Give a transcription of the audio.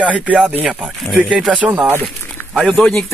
Arrepiadinho, rapaz. Fiquei impressionado. Aí o doidinho que